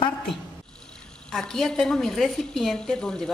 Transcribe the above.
Parte. Aquí ya tengo mi recipiente donde